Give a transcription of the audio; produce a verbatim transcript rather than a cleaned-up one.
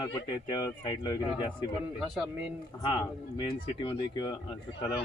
पट्टे त्या साईडला वगैरे जास्ती भेटते. पण अशा मेन हा, मेन सिटीमध्ये किंवा असं तलाव.